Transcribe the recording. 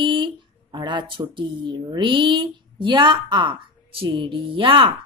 अड़ा छोटी री या आ, चिड़िया।